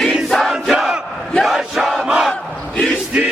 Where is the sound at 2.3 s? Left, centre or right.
Centre.